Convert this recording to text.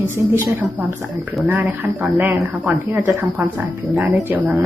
Cleansing ที่ช่วยทำความสะอาดผิวหน้าในขั้นตอนแรกนะคะ ก่อนที่เราจะทำความสะอาดผิวหน้าด้วยเจลล้างหน้า